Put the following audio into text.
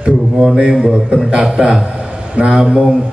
Dungane mboten kathah, namung.